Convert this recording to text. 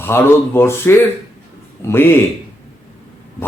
ভারতবর্ষের মেয়ে।